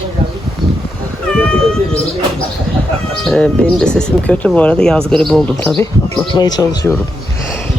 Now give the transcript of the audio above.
Benim de sesim kötü bu arada. Yaz gribi oldum tabii. Atlatmaya çalışıyorum.